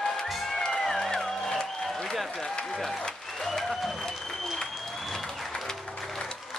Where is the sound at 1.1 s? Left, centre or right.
Centre.